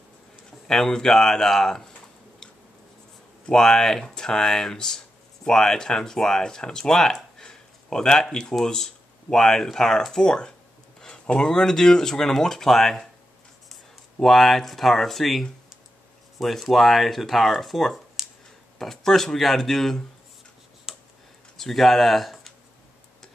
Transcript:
And we've got y times y times y times y. Well, that equals y to the power of 4. Well, what we're going to do is we're going to multiply y to the power of 3 with y to the power of 4. But first what we got to do is we got to